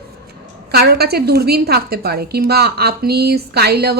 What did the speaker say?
কারোর কাছে দূরবীন থাকতে পারে, কিংবা আপনি স্কাই।